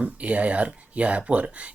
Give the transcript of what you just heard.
AIR या ॲपवर.